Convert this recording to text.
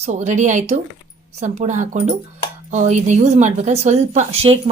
So ready ಆಯಿತು. ಸಂಪೂರ್ಣ ಹಾಕ್ಕೊಂಡು ಇದನ್ನ ಯೂಸ್ ಮಾಡಬೇಕಾದ್ರೆ ಸ್ವಲ್ಪ ಶೇಕ್.